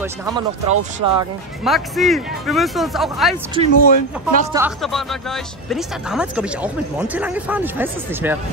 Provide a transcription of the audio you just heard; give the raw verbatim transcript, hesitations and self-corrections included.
Soll ich einen Hammer noch draufschlagen? Maxi, wir müssen uns auch Ice Cream holen. Nach der Achterbahn da gleich. Bin ich da damals, glaube ich, auch mit Monte lang gefahren? Ich weiß es nicht mehr.